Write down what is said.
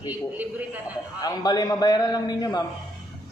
Libre tanan. Ang bale mabayaran lang ninyo, ma'am.